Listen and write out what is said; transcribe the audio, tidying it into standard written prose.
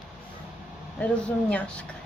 Розумняшка.